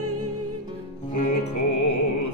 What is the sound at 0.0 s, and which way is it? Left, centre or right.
Music, right.